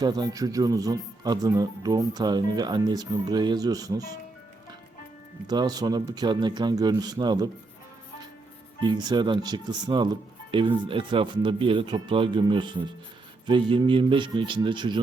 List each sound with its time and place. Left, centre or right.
0.0 s speech: centre
5.5 s speech: centre
8.8 s speech: centre